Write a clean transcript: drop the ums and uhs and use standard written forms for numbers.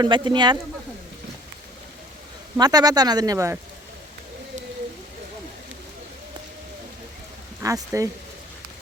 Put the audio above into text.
বাইতে নিয়ে আর মাথা ব্যথা না দেন এবার। আসতে।